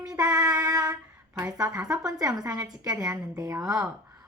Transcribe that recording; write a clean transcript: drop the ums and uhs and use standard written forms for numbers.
입니다. 벌써 5번째 영상을 찍게 되었는데요.